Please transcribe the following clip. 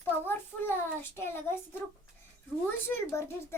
Powerful ಅಷ್ಟೇ ಅಲ್ಲ guys, ಇದ್ರ ರೂಲ್ಸು ಇಲ್ಲಿ ಬರ್ದಿರ್ತಾರೆ.